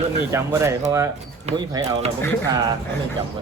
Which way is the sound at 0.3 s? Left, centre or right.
Centre.